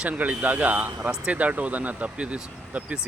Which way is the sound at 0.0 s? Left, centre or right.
Right.